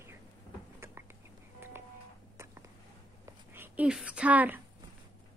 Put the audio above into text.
İftar.